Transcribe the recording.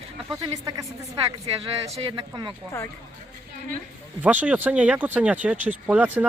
A potem jest taka satysfakcja, że się jednak pomogło. Tak. W waszej ocenie, jak oceniacie, czy Polacy